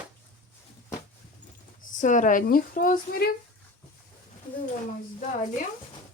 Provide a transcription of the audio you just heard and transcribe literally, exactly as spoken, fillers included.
Середніх розмірів. Дивимось далі.